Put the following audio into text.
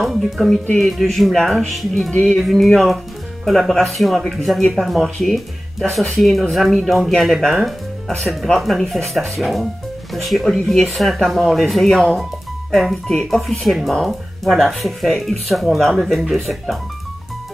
Du comité de jumelage, l'idée est venue en collaboration avec Xavier Parmentier d'associer nos amis d'Enghien-les-Bains à cette grande manifestation. Monsieur Olivier Saint-Amand les ayant invités officiellement, voilà, c'est fait, ils seront là le 22 septembre.